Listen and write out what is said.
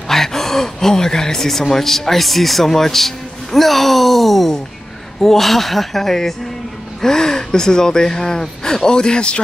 Oh my god, I see so much. I see so much. No! Why? This is all they have. Oh, they have.